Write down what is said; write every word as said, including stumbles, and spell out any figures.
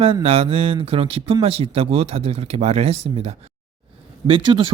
나는 그런 깊은 맛이 있다고 다들 그렇게 말을 했습니다. 맥주도.